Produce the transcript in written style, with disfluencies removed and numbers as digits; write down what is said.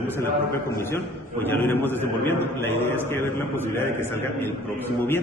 En la propia comisión, pues ya lo iremos desenvolviendo. La idea es que haber la posibilidad de que salga el próximo viernes.